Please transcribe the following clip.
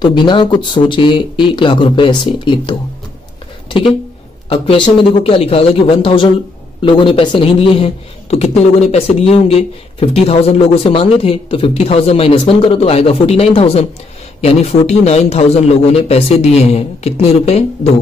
तो बिना कुछ सोचे 1 लाख रुपए ऐसे लिख दो, ठीक है। अब क्वेश्चन में देखो क्या लिखा है कि 1000 लोगों ने पैसे नहीं दिए हैं, तो कितने लोगों ने पैसे दिए होंगे? 50,000 लोगों से मांगे थे, तो 50,000 माइनस 1 करो तो आएगा 49,000, यानी 49,000 लोगों ने पैसे दिए हैं। कितने रुपए? 2।